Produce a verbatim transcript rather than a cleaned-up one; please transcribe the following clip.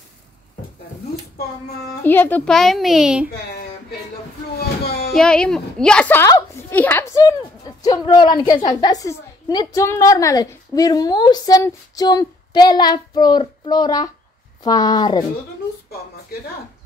Beim Nussbaumer. You have to buy me. Beim Bella Flora. Ja, ich, ja, schau, ich habe schon zum Roland gesagt, das ist nicht zum Normalen. Wir müssen zum Bella Flora fahren. Oder der Nussbaumer, geht auch.